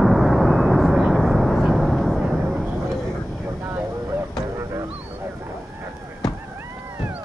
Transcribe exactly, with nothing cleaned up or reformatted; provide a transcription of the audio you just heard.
Nine.